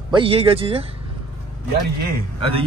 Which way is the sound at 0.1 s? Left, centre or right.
Centre.